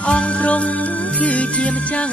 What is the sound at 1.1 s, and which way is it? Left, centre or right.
Music, left.